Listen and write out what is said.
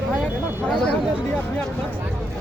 ভাই, একবার খাওয়া।